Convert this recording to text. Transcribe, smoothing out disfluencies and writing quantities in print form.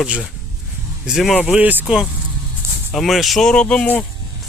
Отже, зима близько, а ми що робимо?